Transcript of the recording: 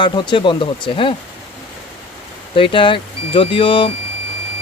হচ্ছে, বন্ধ হচ্ছে। হ্যাঁ, তো এটা যদিও।